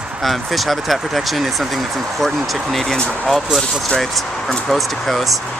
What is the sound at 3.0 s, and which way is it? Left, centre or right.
Speech, left.